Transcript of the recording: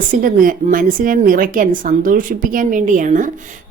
മനസ്സിനെ നിറയ്ക്കാൻ, സന്തോഷിപ്പിക്കാൻ വേണ്ടിയാണ്.